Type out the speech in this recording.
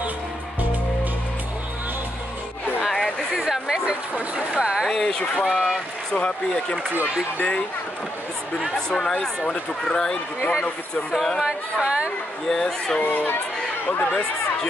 This is a message for Shufa. Hey Shufa, so happy I came to your big day. It's been so nice. I wanted to cry nikikuona ukitembea. So much fun. Yes, so all the best.